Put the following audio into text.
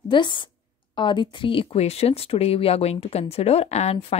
This are the three equations today we are going to consider and find.